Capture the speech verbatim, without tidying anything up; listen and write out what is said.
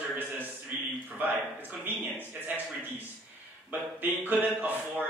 Services really provide? It's convenience, it's expertise. But they couldn't afford.